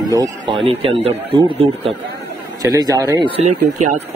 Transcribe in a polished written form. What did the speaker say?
लोग पानी के अंदर दूर दूर तक चले जा रहे हैं, इसलिए क्योंकि आज।